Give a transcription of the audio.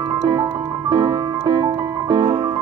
(no speech)